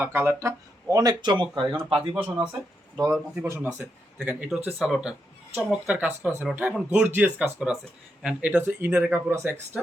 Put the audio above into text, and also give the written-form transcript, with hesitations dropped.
কালারটা অনেক চমৎকার। এখানে পাতি বসানো আছে, ডলার পাতি বসানো আছে। দেখেন এটা হচ্ছে সালোয়ারটা, চমৎকার কাজ করা সালোয়ারটা এবং গর্জিয়াস কাজ করা আছে। এন্ড এটা হচ্ছে ইনারের কাপড় আছে এক্সট্রা।